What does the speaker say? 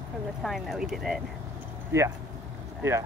From the time that we did it. Yeah. Yeah.